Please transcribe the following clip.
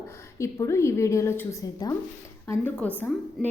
ఇప్పుడు ఈ వీడియోలో చూసేద్దాం. అందుకోసం.